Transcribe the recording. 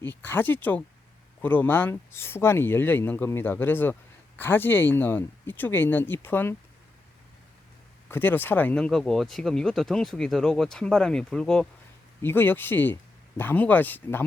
이 가지 쪽으로만 수관이 열려 있는 겁니다. 그래서 가지에 있는 이쪽에 있는 잎은 그대로 살아 있는 거고, 지금 이것도 등숙이 들어오고 찬바람이 불고 이거 역시 나무가